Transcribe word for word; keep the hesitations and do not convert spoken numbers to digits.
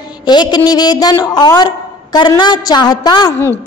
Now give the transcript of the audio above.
एक निवेदन और करना चाहता हूँ।